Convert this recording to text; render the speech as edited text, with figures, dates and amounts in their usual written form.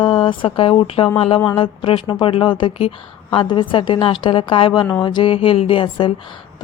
सकाळी उठलं, मला मनात प्रश्न पडला होता की अद्वैतसाठी नाश्त्याला काय बनवावं जे हेल्दी असेल.